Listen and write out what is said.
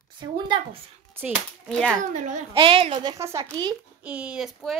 Segunda cosa. Sí, mira. ¿Esto dónde lo dejo? Lo dejas aquí y después.